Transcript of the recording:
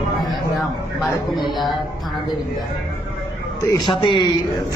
গ্রাম বাড়ি কুমিল্লা, থানা দেবিদ্বার। তো এর সাথে।